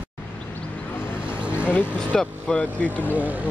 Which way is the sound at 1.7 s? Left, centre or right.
Left.